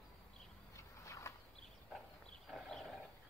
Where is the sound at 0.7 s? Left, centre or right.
Left.